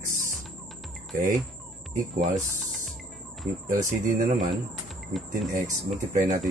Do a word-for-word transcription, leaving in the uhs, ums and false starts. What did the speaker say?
Okay? Equals, L C D na naman, fifteen x, multiply natin.